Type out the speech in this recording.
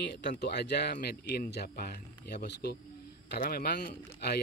Tentu aja made in Japan ya bosku. Karena memang.